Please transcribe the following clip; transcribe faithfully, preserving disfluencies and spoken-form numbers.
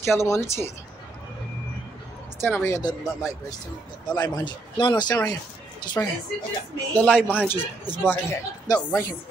Scale of one to ten. Stand over here, the, the light, bro. Stand, the, the light behind you. No, no, stand right here. Just right here. Is it just me? The light behind you is, is blocking. Okay. No, right here.